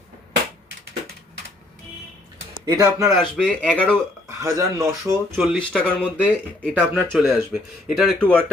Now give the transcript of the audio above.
এটা আপনার আসবে 11,940 টাকার মধ্যে এটা আপনার চলে আসবে। এটার একটু ওয়ার্কটা।